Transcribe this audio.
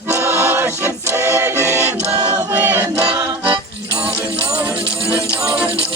В нашім селі новина. Новина, новина, новина.